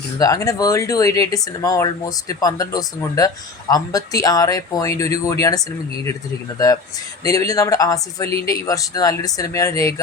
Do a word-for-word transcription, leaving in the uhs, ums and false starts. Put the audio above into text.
അങ്ങനെ world wide ആയിട്ട് cinema almost പന്ത്രണ്ട് ദിവസം കൊണ്ട് അമ്പത്തി ആറ് പോയിൻറ്റ് ഒരു കോടിയാണ് സിനിമ നേടിയെടുത്തിരിക്കുന്നത്. നിലവിൽ നമ്മുടെ ആസിഫ് അലീന്റെ ഈ വർഷത്തെ നല്ലൊരു സിനിമയാണ് രേഖ.